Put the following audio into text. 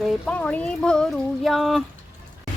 पाणी भरूया.